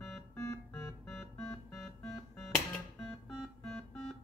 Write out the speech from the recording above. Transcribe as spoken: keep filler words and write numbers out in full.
(no speech)